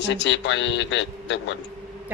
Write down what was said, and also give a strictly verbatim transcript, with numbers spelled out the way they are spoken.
สิบสี่ปล่อยเลขเลขบน